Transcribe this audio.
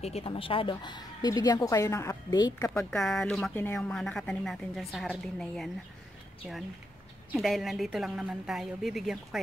Nakikita masyado. Bibigyan ko kayo ng update kapag lumaki na yung mga nakatanim natin dyan sa hardin na yan. Yun. Dahil nandito lang naman tayo, bibigyan ko kayo.